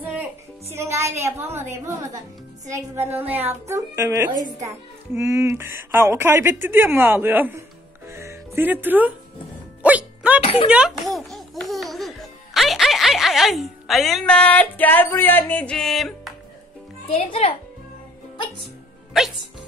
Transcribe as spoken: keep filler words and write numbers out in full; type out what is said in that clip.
Şırıngayla yapamadı yapamadı. Sürekli ben ona yaptım. Evet. O yüzden. Hmm. Ha, o kaybetti diye mi ağlıyor? Zeynep Duru. Oy, ne yaptın ya? Ay ay ay ay ay. Halil Mert gel buraya anneciğim. Zeynep Duru. Uç. Ay.